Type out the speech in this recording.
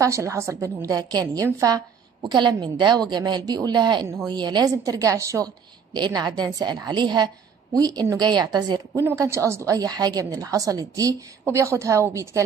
اللي حصل بينهم ده كان ينفع وكلام من ده. وجمال بيقول لها ان هي لازم ترجع الشغل لأن عدنان سأل عليها وانه جاي يعتذر وانه ما كانش قصده اي حاجة من اللي حصلت دي، وبياخدها وبيتكلم.